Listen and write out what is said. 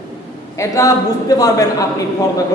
এটা বুঝতে পারবেন আপনি পর্দা।